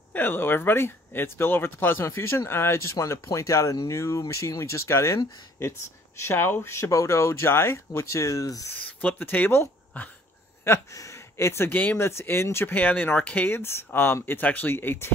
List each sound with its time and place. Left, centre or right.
0.1 s speech: left
9.0 s speech: left
10.6 s speech: left; by 13.5 s centre
13.5 s speech: left